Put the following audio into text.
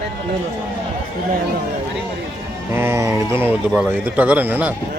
ಇದೂ ಇದು ಭಾಳ. ಇದು ಟಗರೇನಣ್ಣ?